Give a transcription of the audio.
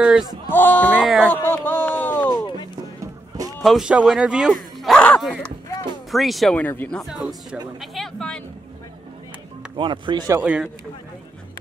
Come here. Post-show interview? Ah! Pre-show interview, not post-show interview. I can't find my thing. You want a pre-show interview?